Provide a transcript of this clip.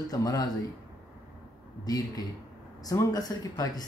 دلته مه راځئ، دیر کې زمونږ اصل کې پاکستان.